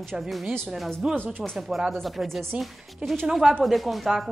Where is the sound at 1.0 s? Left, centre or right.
Centre.